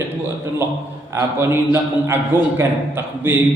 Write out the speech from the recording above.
Sebut Abdullah, apa ni, nak mengagungkan takbir.